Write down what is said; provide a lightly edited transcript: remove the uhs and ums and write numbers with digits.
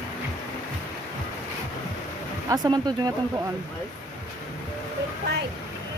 Asa man to yung atong kuan? 5.